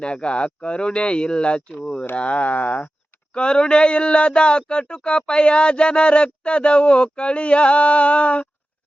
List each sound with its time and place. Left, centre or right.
0.0 s speech: left
3.3 s speech: left